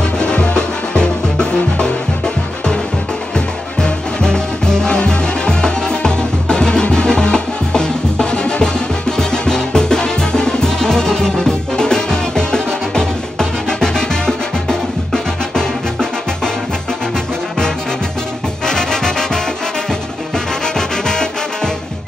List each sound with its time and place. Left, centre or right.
0.2 s music: centre
18.7 s music: centre
20.6 s music: centre